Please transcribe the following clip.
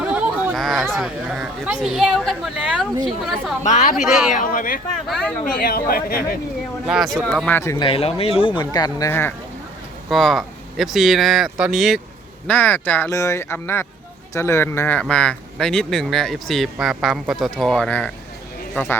ล่าสุดนะฮะ ไม่มี FC เอวกันหมดแล้วลูกชิ้นคนละสอง บ้าพี่ได้เอลไปไหมพี่เอลไป ล่าสุดเรามาถึงไหนเราไม่รู้เหมือนกันนะฮะ ก็ FC นะฮะตอนนี้น่าจะเลยอำนาจเจริญนะฮะมาได้นิดหนึ่งนะ FC มาปั๊มปตทนะฮะ ก็ฝาก